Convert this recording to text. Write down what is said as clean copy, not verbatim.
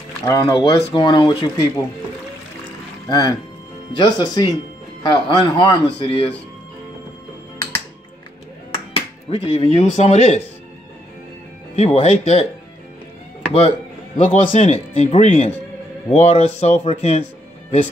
I don't know what's going on with you people. And just to see how unharmless it is, we could even use some of this. People hate that. But look what's in it. Ingredients: water, sulfurcants,